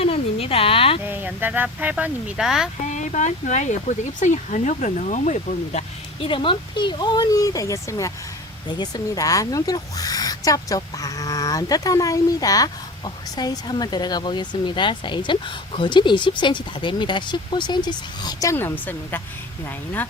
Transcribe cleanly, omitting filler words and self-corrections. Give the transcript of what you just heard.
원입니다. 네, 연달아 8번입니다. 8번 이 아이 예쁘죠? 잎성이 한엽으로 너무 예쁩니다. 이름은 피온이 되겠습니다. 눈길 확 잡죠. 반듯한 아이입니다. 사이즈 한번 들어가 보겠습니다. 사이즈는 거진 20cm 다 됩니다. 19cm 살짝 넘습니다. 이 아이는.